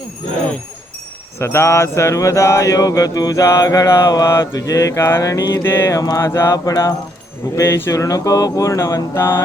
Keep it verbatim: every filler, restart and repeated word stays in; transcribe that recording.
सदा सर्वदा योग तुझा घडावा, तुझे कारणी देह माझा पडा, कृपेशुर नको पूर्णवंता.